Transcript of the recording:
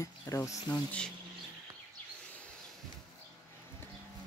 Rosnąć.